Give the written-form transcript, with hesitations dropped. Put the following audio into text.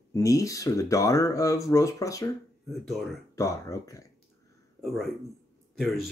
Niece or the daughter of Rose Presser? The daughter. Daughter, okay. Right. There's